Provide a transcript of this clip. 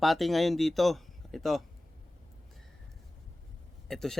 Kalapati ngayon dito. Ito. Ito siya.